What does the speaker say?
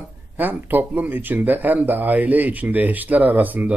Hem toplum içinde hem de aile içinde eşler arasında.